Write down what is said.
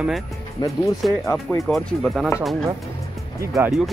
मैं दूर से आपको एक और चीज़ बताना चाहूँगा कि गाड़ियों के।